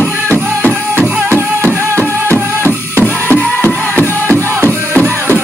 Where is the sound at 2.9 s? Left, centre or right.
Left.